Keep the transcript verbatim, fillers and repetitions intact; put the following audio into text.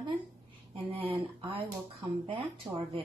And then I will come back to our video.